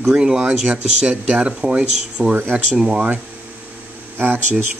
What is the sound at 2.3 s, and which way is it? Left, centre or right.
Speech, right.